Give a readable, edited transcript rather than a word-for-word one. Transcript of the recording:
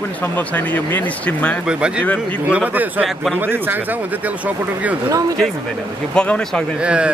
पनि सम्भव छैन यो मेन स्ट्रिममा। ढुङ्गामाथि चाङ हुन्छ, त्यसलाई सपोर्टर के हुन्छ? केही हुँदैन, यो बगाउनै सक्दैन।